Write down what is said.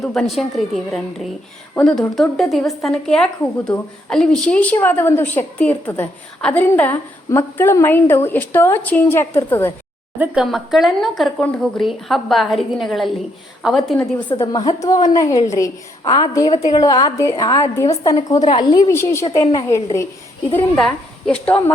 ಬನಶಂಕರಿ ದೇವರನ್ರಿ, ಒಂದು ದೊಡ್ಡ ದೊಡ್ಡ ದೇವಸ್ಥಾನಕ್ಕೆ ಯಾಕೆ ಹೋಗೋದು? ಅಲ್ಲಿ ವಿಶೇಷವಾದ ಒಂದು ಶಕ್ತಿ ಇರ್ತದೆ. ಅದರಿಂದ ಮಕ್ಕಳ ಮೈಂಡು ಎಷ್ಟೋ ಚೇಂಜ್ ಆಗ್ತಿರ್ತದೆ. ಅದಕ್ಕೆ ಮಕ್ಕಳನ್ನು ಕರ್ಕೊಂಡು ಹೋಗ್ರಿ ಹಬ್ಬ ಹರಿದಿನಗಳಲ್ಲಿ. ಅವತ್ತಿನ ದಿವಸದ ಮಹತ್ವವನ್ನು ಹೇಳ್ರಿ. ಆ ದೇವತೆಗಳು ಆ ದೇವಸ್ಥಾನಕ್ಕೆ ಹೋದ್ರೆ ಅಲ್ಲಿ ವಿಶೇಷತೆಯನ್ನು ಹೇಳ್ರಿ. ಇದರಿಂದ ಎಷ್ಟೋ.